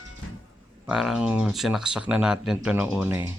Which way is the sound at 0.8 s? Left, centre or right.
Centre.